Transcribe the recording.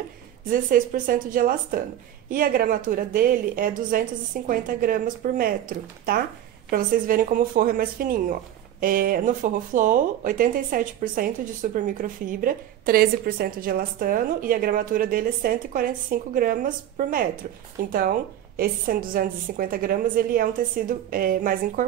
16% de elastano. E a gramatura dele é 250 gramas por metro, tá? Pra vocês verem como o forro é mais fininho, ó. No forro Flow, 87% de super microfibra, 13% de elastano e a gramatura dele é 145 gramas por metro. Então, esse sendo 250 gramas, ele é um tecido mais encorpado.